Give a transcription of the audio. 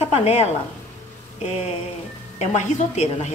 Essa panela é uma risoteira, na